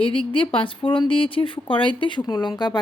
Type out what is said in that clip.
এদিক দিয়ে পাঁচফোড়ন দিয়েছি কড়াইতে, শুকনো লঙ্কা।